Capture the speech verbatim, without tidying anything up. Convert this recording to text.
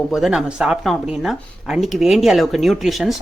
போகும்போது நம்ம சாப்பிட்டோம் அப்படின்னா அன்னைக்கு வேண்டிய அளவுக்கு நியூட்ரிஷன்ஸ்.